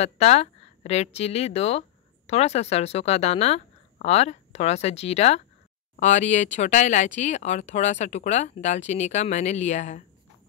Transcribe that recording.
पत्ता, red chilli 2, थोड़ा सा सरसों का दाना और थोड़ा सा जीरा और ये छोटा इलायची और थोड़ा सा टुकड़ा दालचीनी का मैंने लिया है।